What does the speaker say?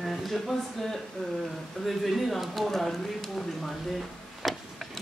Je pense que revenir encore à lui pour demander.